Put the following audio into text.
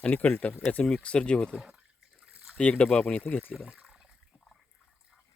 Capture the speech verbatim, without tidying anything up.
आणि कल्टर याचं मिक्सर जे होतं ते एक डबा आपण इथं घेतलेला आहे.